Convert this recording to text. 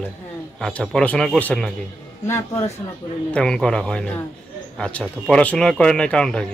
হ্যাঁ। আচ্ছা, পড়াশোনা করছেন নাকি? না, পড়াশোনা করিনি। তেমন করা হয় নাই। আচ্ছা, তো পড়াশোনা করেন নাই কারণটা কি?